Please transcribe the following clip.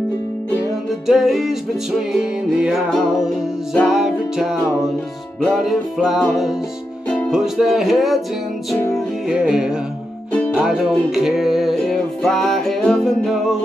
In the days between the hours, ivory towers, bloody flowers, push their heads into the air. I don't care if I ever know.